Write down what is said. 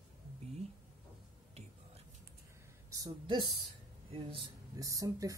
B T bar. So this is the simplified.